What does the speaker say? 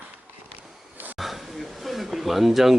만장.